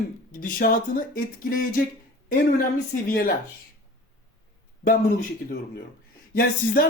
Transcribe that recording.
Gidişatını etkileyecek en önemli seviyeler. Ben bunu bu şekilde yorumluyorum. Yani sizler